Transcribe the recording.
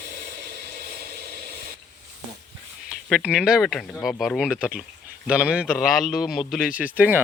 పెట్టి నిండా పెట్టండి, బాగా బరువు ఉండేటట్లు. దాని మీద ఇంత రాళ్ళు మొద్దులు వేసేస్తే ఇంకా.